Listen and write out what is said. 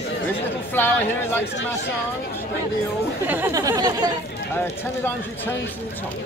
There is a little flower here, it likes a massage, don't we all? Tenodine's returns to the top.